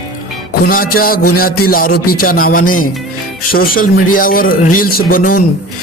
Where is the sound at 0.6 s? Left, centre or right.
Left.